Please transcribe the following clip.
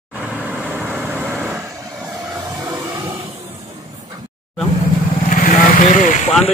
నా పేరు పాండు.